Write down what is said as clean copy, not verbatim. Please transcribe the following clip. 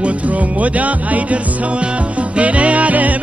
ወትሮም ወዳ አይደርሰው ሌላ ያለ።